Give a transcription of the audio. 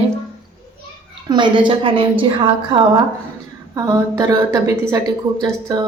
मैद्याच्या खाण्याऐवजी हा खावा, तर तब्येतीसाठी खूप जास्त.